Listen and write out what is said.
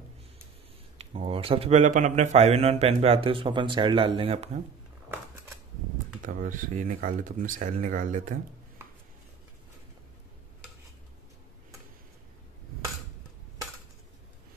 और सबसे पहले अपन अपने 5 in 1 pen पे आते हैं, उसमें अपन सेल डाल लेंगे अपना। तो बस ये निकाल लेते, अपने सेल निकाल लेते हैं।